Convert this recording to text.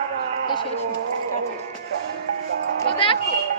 তো দেখো।